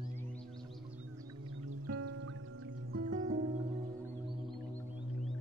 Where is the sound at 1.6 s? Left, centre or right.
Right.